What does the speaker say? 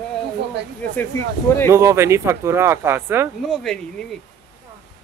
Trebuie să fii corect. Nu v-au venit factura acasă? Nu a venit nimic.